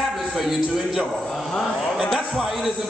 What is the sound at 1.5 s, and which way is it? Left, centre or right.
Speech, centre.